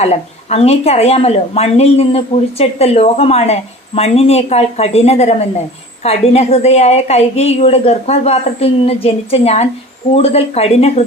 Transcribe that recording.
അങ്ങേക്കറിയാമല്ലോ, മണ്ണിൽ നിന്ന് കുഴിച്ചെടുത്ത ലോഹമാണ് മണ്ണിനേക്കാൾ കഠിനതരമെന്ന്. കഠിനഹൃദയായ കൈകേയിയുടെ ഗർഭപാത്രത്തിൽ നിന്ന് ജനിച്ച ഞാൻ കൂടുതൽ കഠിന.